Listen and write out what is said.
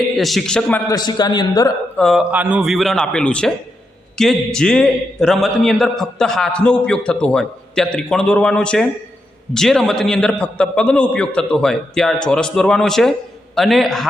શિક્ષક માર્ગદર્શિકાની અંદર આનું વિવરણ આપેલું છે કે જે રમતની અંદર ફક્ત હાથનો ઉપયોગ થતો હોય ત્યાં ત્રિકોણ દોરવાનો છે, જે રમતની અંદર ફક્ત પગનો ઉપયોગ થતો હોય ત્યાં ચોરસ દોરવાનો છે અને.